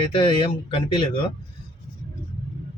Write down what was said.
అయితే ఏం కనిపించలేదు.